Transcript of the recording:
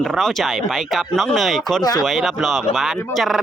เร้าใจไปกับน้องเนยคนสวย รับรองหวานเ